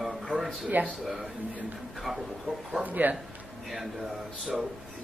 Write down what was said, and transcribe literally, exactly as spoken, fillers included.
Occurrences Yeah. uh, in, in comparable cor- corpora. Yeah. And uh, so.